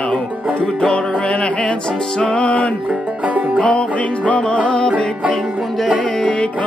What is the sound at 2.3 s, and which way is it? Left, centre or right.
Music, left.